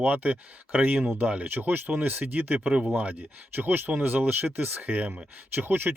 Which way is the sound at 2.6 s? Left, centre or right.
Right.